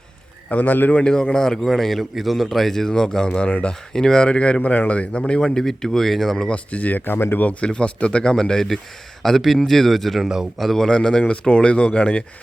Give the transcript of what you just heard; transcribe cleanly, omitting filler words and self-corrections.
അപ്പോൾ നല്ലൊരു വണ്ടി നോക്കണ ആർക്ക് വേണമെങ്കിലും ഇതൊന്ന് ട്രൈ ചെയ്ത് നോക്കാവുന്നതാണ് കേട്ടോ. ഇനി വേറൊരു കാര്യം പറയാനുള്ളത്, നമ്മുടെ ഈ വണ്ടി വിറ്റ് പോയി കഴിഞ്ഞാൽ നമ്മൾ ഫസ്റ്റ് ചെയ്യുക കമൻറ്റ് ബോക്സിൽ ഫസ്റ്റത്തെ കമൻറ്റായിട്ട് അത് പിൻ ചെയ്ത് വെച്ചിട്ടുണ്ടാവും. അതുപോലെ തന്നെ നിങ്ങൾ സ്ക്രോൾ ചെയ്ത് നോക്കുകയാണെങ്കിൽ